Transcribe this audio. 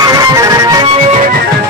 (no speech)